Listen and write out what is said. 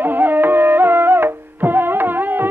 (no speech)